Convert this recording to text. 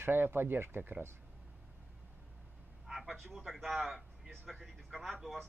Поддержка как раз. А почему тогда, если вы хотите в Канаду, у вас